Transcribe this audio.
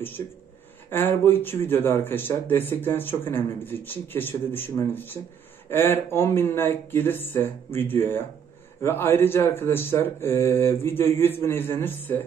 Düştük. Eğer bu iki videoda arkadaşlar destekleriniz çok önemli bizim için. Keşfete düşürmeniz için. Eğer 10.000 like gelirse videoya ve ayrıca arkadaşlar video 100.000 izlenirse.